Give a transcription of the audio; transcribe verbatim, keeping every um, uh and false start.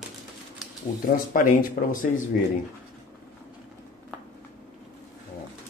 O transparente para vocês verem. Ó.